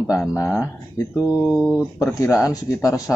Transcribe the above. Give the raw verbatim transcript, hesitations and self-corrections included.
Tanah itu perkiraan sekitar.